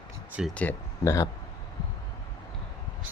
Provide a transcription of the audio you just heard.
47 นะครับ